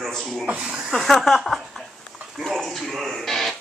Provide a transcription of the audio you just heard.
Cazzo vuol dire? Però tu ce l'hai.